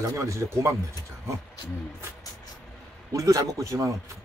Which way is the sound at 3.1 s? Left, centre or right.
Right.